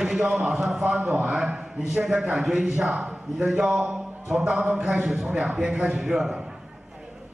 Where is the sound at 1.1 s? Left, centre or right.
Right.